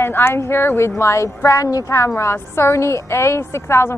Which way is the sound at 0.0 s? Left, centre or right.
Left.